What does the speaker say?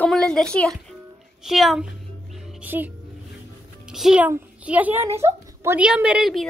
Como les decía, si hacían eso, podían ver el video.